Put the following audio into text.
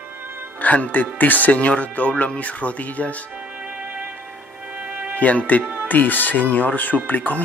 Ante ti, Señor, doblo mis rodillas y ante ti, Señor, suplico.